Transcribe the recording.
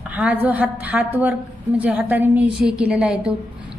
हा जो हातवर्क म्हणजे हाताने मी हे केलेला आहे तो.